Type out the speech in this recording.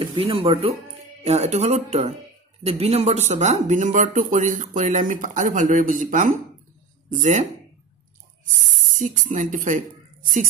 B নম্বৰটো, এইটো হ'ল উত্তৰ। এতিয়া বি নম্বৰটো চাবা। বি নম্বৰটো কৰিলে আমি আৰু ভালদৰে বুজি পাম যে 695 6।